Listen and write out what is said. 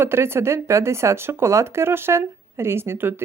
31,50 шоколадки Рошен, різні тут.